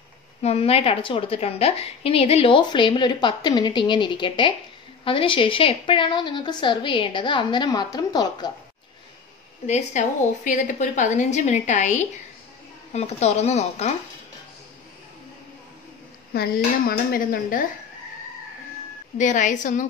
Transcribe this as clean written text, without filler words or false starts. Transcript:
നന്നായിട്ട് അടച്ചു കൊടുത്തിട്ടുണ്ട്. ഇനി ഇത് ലോ ഫ്ലെയിമിൽ ഒരു 10 മിനിറ്റ് ഇങ്ങനെ ഇരിക്കട്ടെ. അതിനുശേഷം എപ്പോഴാണോ നിങ്ങൾക്ക് സെർവ് ചെയ്യേണ്ടത് അന്നേരം മാത്രം തുറക്കുക. ഇതേ സ്റ്റൗ ഓഫ് ചെയ്തിട്ട് ഇപ്പോൾ ഒരു 15 മിനിറ്റായി. നമുക്ക് തുറന്ന് നോക്കാം. നല്ല മണം വരുന്നുണ്ട്. ഇതേ റൈസ് ഒന്നും